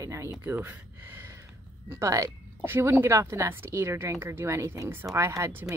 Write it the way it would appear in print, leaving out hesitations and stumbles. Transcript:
Now you goof. But she wouldn't get off the nest to eat or drink or do anything, so I had to